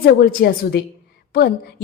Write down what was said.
जवळची असू दे, पण.